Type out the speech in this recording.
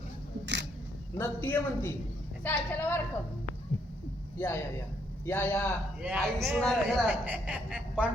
नक्की ये म्हणती. सारख्याला वारख. या या या या या. आई सून आली घरात.